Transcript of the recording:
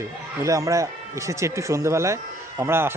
বলে আমরা এসেছি একটু সন্ধ্যেবেলায়, আমরা।